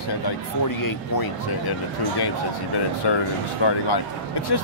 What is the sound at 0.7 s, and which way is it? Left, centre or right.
Speech, left.